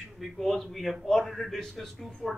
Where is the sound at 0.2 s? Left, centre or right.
Centre.